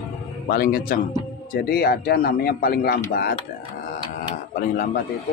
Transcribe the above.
Paling kenceng. Jadi ada namanya paling lambat. Nah, paling lambat itu.